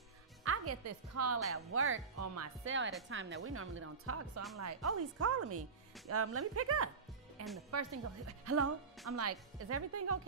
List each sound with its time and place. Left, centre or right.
0.4 s a woman's voice: right